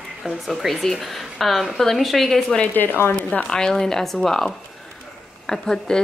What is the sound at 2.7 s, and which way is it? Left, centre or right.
Speech, left.